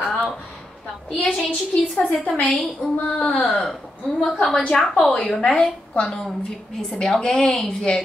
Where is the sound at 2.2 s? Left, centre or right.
Left.